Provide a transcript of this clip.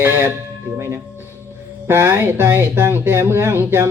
ต ถือไหมเนี่ย ภายใต้ตั้งแต่เมืองจำ